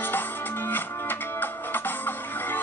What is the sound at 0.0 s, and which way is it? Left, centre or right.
Music, left.